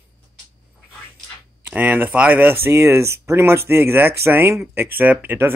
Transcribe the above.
And the 5SE is pretty much the exact same, except it doesn't